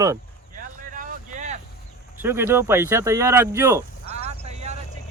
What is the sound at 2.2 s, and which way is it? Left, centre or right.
Speech, centre.